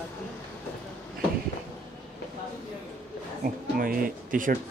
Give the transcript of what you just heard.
Oh, may t-shirt.